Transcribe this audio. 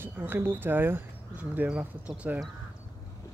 Nog geen behoefte aan, joh. Dus we moeten even wachten tot.